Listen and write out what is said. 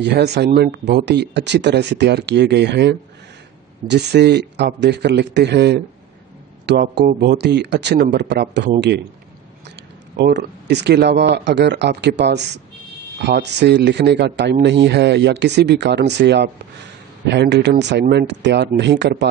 यह असाइनमेंट बहुत ही अच्छी तरह से तैयार किए गए हैं, जिससे आप देखकर लिखते हैं तो आपको बहुत ही अच्छे नंबर प्राप्त होंगे। और इसके अलावा अगर आपके पास हाथ से लिखने का टाइम नहीं है या किसी भी कारण से आप hand written assignment तैयार नहीं कर पा।